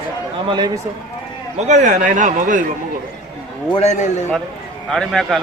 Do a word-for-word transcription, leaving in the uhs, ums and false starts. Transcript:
మళ్ళీ ఏమిస్తావు? మొగది నాయనా, మొగది మొగడు. మూడైనా లేదు. ఆడి మేక.